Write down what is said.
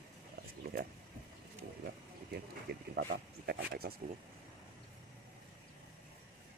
10 ya. 10 juga bikin rata, Vitek Untitled 10.